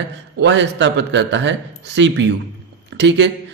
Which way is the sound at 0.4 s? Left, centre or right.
Right.